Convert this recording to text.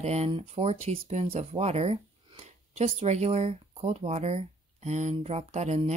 In 4 teaspoons of water, just regular cold water, and drop that in there.